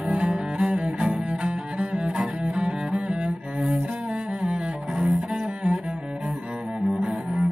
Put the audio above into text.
(no speech)